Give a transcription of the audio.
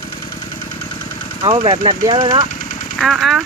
เอาแบบนัดเดียวเลยเนาะ เอาเอา